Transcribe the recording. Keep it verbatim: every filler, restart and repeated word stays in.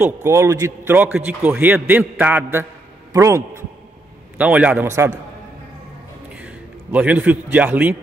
Protocolo de troca de correia dentada pronto. Dá uma olhada, moçada. Lojinha do filtro de ar limpo.